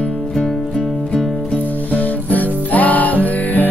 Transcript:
The power.